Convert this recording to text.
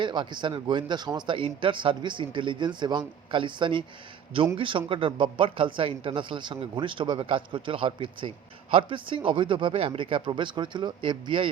পাকিস্তানের গোয়েন্দা সংস্থা inter service intelligence এবং খালিস্তানি জঙ্গি সংগঠন বাব্বার খালসা ইন্টারন্যাশনালের সঙ্গে ঘনিষ্ঠভাবে কাজ করছিল হরপ্রীত সিং। হরপ্রীত সিং অবৈধভাবে আমেরিকায় প্রবেশ করেছিল। FBI।